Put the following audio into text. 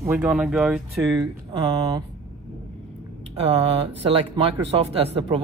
We're gonna go to select Microsoft as the provider.